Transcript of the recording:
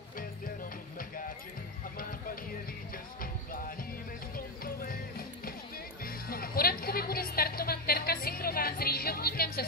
No a po Radkovi bude startovat Terka Sichrová s rýžovníkem ze